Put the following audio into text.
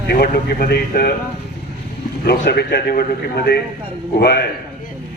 निवडणुकीमध्ये इथं लोकसभेच्या निवडणुकीमध्ये उभा आहे.